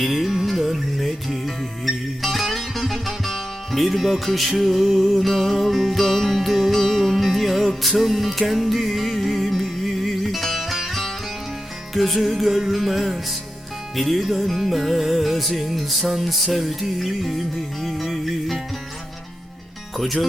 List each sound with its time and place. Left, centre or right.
0.0 s music: centre
5.1 s music: centre